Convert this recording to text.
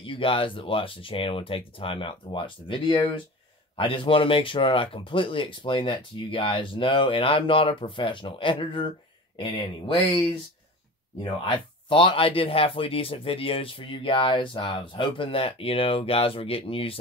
You guys that watch the channel and take the time out to watch the videos, I just want to make sure I completely explain that to you guys. No, and I'm not a professional editor in any ways. You know, I thought I did halfway decent videos for you guys. I was hoping that, you know, guys were getting use